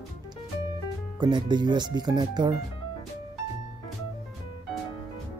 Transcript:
Connect the USB connector.